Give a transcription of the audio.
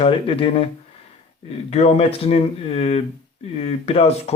İşaretlediğini, geometrinin biraz.